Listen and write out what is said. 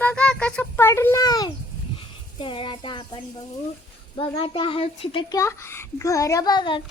बघा कसं पडलंय. तर आता आपण बघू. बघा त्या तिथं घर बघा.